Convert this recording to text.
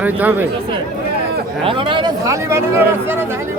হইতে হবে।